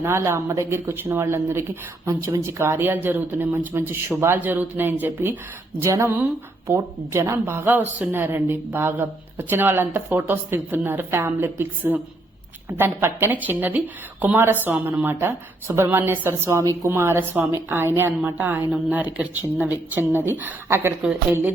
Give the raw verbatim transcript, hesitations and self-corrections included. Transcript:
జనాలు అమ్మ దగ్గరికి వచ్చిన వాళ్ళందరికీ మంచి మంచి కార్యాలు జరుగుతున్నాయి, మంచి మంచి శుభాలు జరుగుతున్నాయని చెప్పి జనం పో జనం బాగా వస్తున్నారండి. బాగా వచ్చిన వాళ్ళంతా ఫొటోస్ దిగుతున్నారు, ఫ్యామిలీ పిక్స్. దాని పక్కనే చిన్నది కుమారస్వామి అనమాట. సుబ్రహ్మణ్యేశ్వర స్వామి, కుమారస్వామి ఆయనే అనమాట. ఆయన ఉన్నారు ఇక్కడ చిన్నవి చిన్నది. అక్కడికి వెళ్ళి.